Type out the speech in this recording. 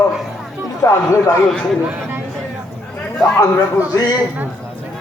তা আপনি ভালো ছিলেন। তা আমরা বুঝি।